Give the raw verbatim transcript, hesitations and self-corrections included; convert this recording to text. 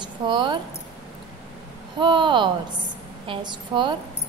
For horse. H for.